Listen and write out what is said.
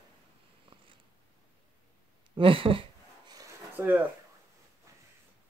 So yeah.